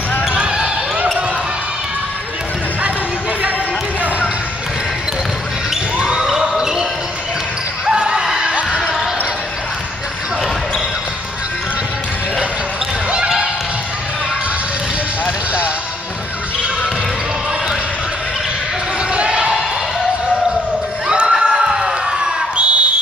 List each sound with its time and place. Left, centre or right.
0.3 s basketball bounce: right
5.9 s basketball bounce: right
8.7 s basketball bounce: centre
19.1 s crowd: right
21.1 s a sound: right